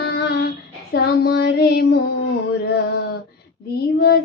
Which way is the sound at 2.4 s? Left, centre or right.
Left.